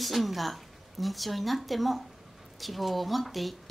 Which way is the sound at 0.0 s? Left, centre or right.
Centre.